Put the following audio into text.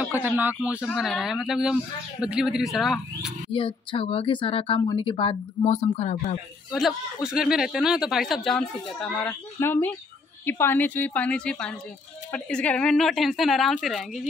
खतरनाक मौसम बना रहा है, मतलब एकदम बदली बदली सरा। ये अच्छा हुआ कि सारा काम होने के बाद मौसम खराब रहा। मतलब उस घर में रहते ना तो भाई साहब जान सूख जाता हमारा ना मम्मी, कि पानी चाहिए पानी चाहिए पानी चाहिए, पर इस घर में नो टेंशन, आराम से रहेंगे जी।